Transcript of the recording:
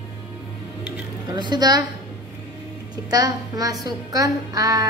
Kalau sudah, kita masukkan.